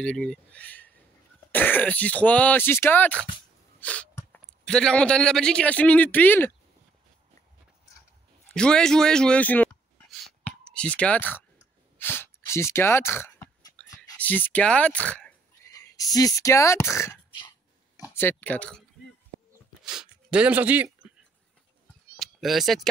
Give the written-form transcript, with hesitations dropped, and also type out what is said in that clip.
Éliminé. 6-3, 6-4. Peut-être la remontada de la Belgique, il reste une minute pile. Jouez, jouez, jouez, sinon. 6-4. 6-4. 6-4. 6-4. 7-4. Deuxième sortie. 7-4.